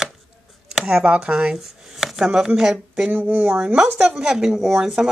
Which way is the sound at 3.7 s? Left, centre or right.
Centre.